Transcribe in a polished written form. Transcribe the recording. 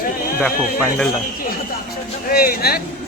দেখো প্যান্ডেলটা।